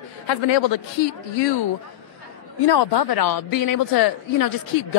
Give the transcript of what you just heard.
Has been able to keep you, above it all, being able to, just keep going?